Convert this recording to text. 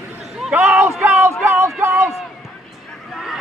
Goals, goals, goals, goals!